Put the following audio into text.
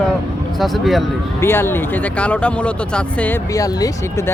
চাচ্ছে 42। 42। এই যে কালোটা মূলত চাচ্ছে 42। একটু।